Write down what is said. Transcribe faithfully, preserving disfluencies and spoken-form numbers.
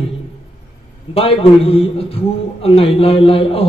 Bible hi athu angai lai lai a.